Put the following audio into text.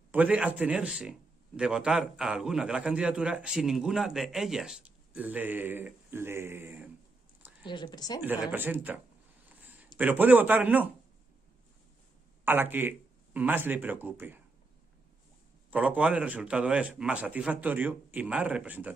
Puede abstenerse de votar a alguna de las candidaturas si ninguna de ellas le representa. Le representa. Pero puede votar no a la que más le preocupe. Con lo cual el resultado es más satisfactorio y más representativo.